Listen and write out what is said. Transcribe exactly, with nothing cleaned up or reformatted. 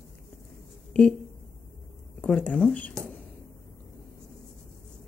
Y cortamos.